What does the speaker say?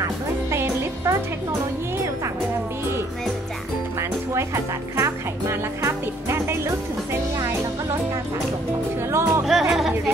ด้วย Stain Lifter Technology รู้จักไหมแบมบี้ ไม่รู้จัก มันช่วยขจัดคราบไขมันและคราบติดแน่นได้ลึกถึงเส้นใยแล้วก็ลดการสะสมของเชื้อโรคและแบคทีเรีย